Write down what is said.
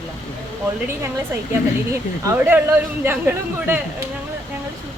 Already ഞങ്ങളെ സഹിക്കാൻ പറ്റില്ല. ഇനി അവിടെയുള്ളവരും ഞങ്ങളും കൂടെ ഞങ്ങൾ ഷൂട്ട്.